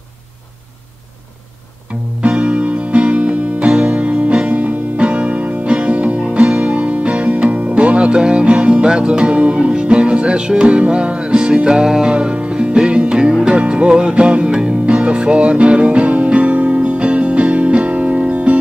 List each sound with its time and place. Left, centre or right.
2.2 s music: right
13.3 s music: centre
13.6 s music: right